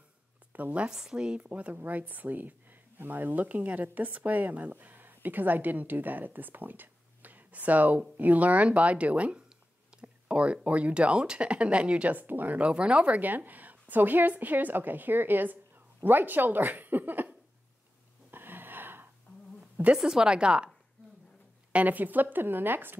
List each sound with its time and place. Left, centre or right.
0.5 s a woman's voice: right
0.8 s a woman's voice: centre
12.2 s speech: right
13.2 s a woman's voice: right
18.3 s gasp: right
20.0 s speech: centre
21.7 s a woman's voice: right